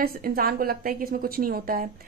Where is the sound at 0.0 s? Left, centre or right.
Right.